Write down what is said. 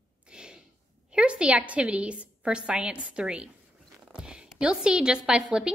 Here's the activities for Science 3. You'll see just by flipping